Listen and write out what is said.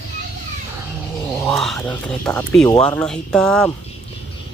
Wah, ada kereta api warna hitam.